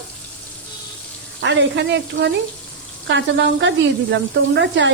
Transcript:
আর এখানে একটুখানি কাঁচা লঙ্কা দিয়ে দিলাম। তোমরা চাইলে।